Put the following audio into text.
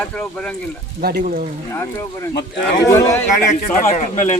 ಬರಂಗಿಲ್ಲ. ಗಾಡಿಗಳು. ಮತ್ತೆ ಈ ಸಾವಿರ ಹಾಕಿದ್ಮೇಲೆ.